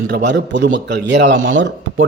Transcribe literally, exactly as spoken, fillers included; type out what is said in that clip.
நின்றவாறு பொதுமக்கள் ஏராளமானோர்.